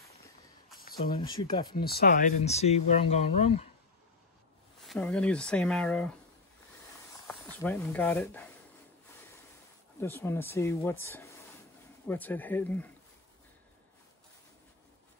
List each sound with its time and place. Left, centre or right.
0.7 s a sound: left
1.3 s speech: centre
1.8 s speech: left
4.8 s speech: centre
7.5 s speech: centre
9.9 s speech: centre